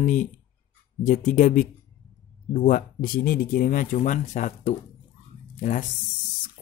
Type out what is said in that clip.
J3 big 2. Di sini dikirimnya cuman 1. Jelas.